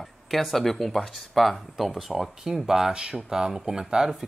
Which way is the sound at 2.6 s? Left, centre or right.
Centre.